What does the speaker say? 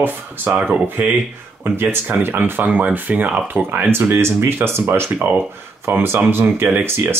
Sage OK und jetzt kann ich anfangen, meinen Fingerabdruck einzulesen, wie ich das zum Beispiel auch vom Samsung Galaxy.